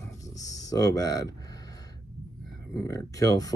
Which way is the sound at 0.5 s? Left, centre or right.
Centre.